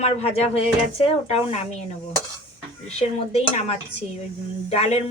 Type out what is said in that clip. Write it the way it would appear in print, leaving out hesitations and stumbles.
আমার ভাজা হয়ে গেছে, ওটাও নামিয়ে নেব। ইসের মধ্যেই নামাচ্ছি, ওই ডালের।